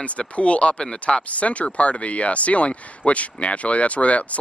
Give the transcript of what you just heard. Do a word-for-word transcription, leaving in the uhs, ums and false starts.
To pool up in the top center part of the uh, ceiling, which naturally that's where that